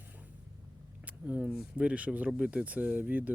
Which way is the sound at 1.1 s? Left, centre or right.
Centre.